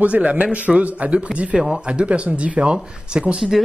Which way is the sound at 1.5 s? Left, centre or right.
Centre.